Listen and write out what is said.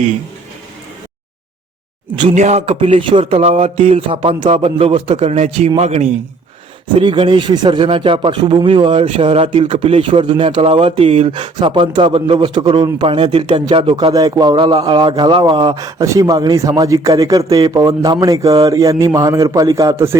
जुन्या कपिलेश्वर तलावातील सापांचा बंदोबस्त करण्याची मागणी. श्री गणेश विसर्जनाच्या पार्श्वभूमीवर शहरातील कपिलेश्वर जुन्या तलावातील सापांचा बंदोबस्त करून पाण्यातील त्यांच्या धोकादायक वावराला आळा घालावा, अशी मागणी सामाजिक कार्यकर्ते पवन धामणेकर यांनी महानगरपालिका तसेच.